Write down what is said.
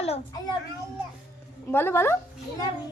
বলো বলো।